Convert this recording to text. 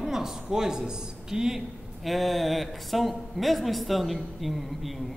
Algumas coisas que são, mesmo estando em